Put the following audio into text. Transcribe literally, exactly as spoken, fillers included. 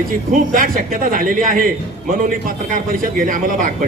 खूप दाट शक्यता झालेली आहे, म्हणून ही पत्रकार परिषद घेणे आम्हाला भाग पडले.